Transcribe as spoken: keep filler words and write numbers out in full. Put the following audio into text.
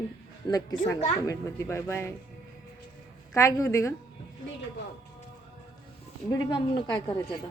नक्की सांगा कमेंटमध्ये. Bye bye. काय घेऊ दे ग? बीडी बॉम्ब. बिडी बॉम्ब काय करायचं आता?